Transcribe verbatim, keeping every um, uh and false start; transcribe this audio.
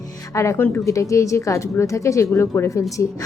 আর এখন টুকিটাকি এই যে কাজগুলো থাকে সেগুলো করে ফেলছি।